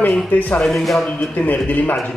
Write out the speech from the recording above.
Saremo in grado di ottenere delle immagini.